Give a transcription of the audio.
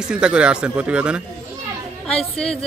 চিন্তা করে আসছেন প্রতিবেদনে? আইসি।